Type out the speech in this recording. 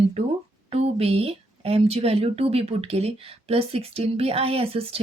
Into two b, एमची value to be put केली, plus 16 B आहे असंच.